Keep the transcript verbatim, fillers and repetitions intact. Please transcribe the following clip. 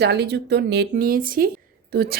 জালিযুক্ত net নিয়েছি। তো।